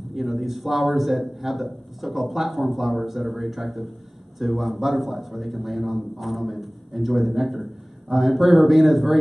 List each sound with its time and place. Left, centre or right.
0.1 s a man's voice: centre